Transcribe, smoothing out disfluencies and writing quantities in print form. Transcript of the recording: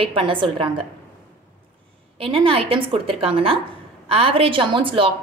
பண்ண சொல்கிறாங்க. என்னென்ன ஐட்டம்ஸ் கொடுத்துருக்காங்கன்னா, average amounts lock.